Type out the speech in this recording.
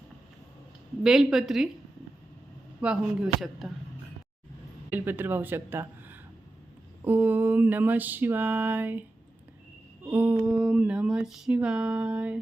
बेलपत्री वाहून घेऊ शकता, बेलपत्र वाहू शकता. ओम नमः शिवाय, ओम नमः शिवाय.